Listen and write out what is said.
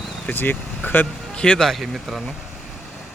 त्याची एक खेद आहे मित्रांनो.